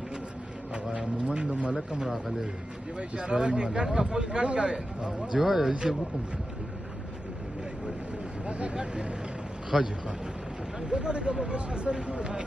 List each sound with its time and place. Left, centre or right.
0.9 s speech: right
3.0 s speech: right
5.3 s speech: centre
8.5 s speech: right
9.7 s speech: centre
10.9 s speech: right